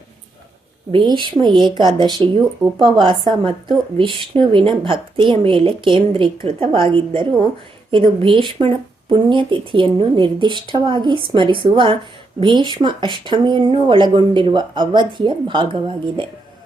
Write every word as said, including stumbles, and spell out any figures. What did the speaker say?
ಭೀಷ್ಮ ಏಕಾದಶಿಯು ಉಪವಾಸ ಮತ್ತು ವಿಷ್ಣುವಿನ ಭಕ್ತಿಯ ಮೇಲೆ ಕೇಂದ್ರೀಕೃತವಾಗಿದ್ದರೂ, ಇದು ಭೀಷ್ಮನ ಪುಣ್ಯತಿಥಿಯನ್ನು ನಿರ್ದಿಷ್ಟವಾಗಿ ಸ್ಮರಿಸುವ ಭೀಷ್ಮ ಅಷ್ಟಮಿಯನ್ನು ಒಳಗೊಂಡಿರುವ ಅವಧಿಯ ಭಾಗವಾಗಿದೆ.